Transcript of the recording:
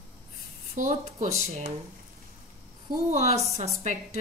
Fourth question, who was suspected